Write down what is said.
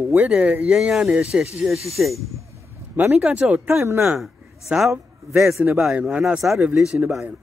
Wei deɛ yɛn ara na ɛhyehyɛ. Maame nka kyerɛ wo, time na saa verse no baeɛ no anaa saa revelation no baeɛ no.